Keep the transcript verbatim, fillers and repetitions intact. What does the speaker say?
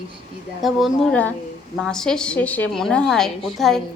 তা বন্ধুরা, মাসের শেষে মনে হয় কোথায়।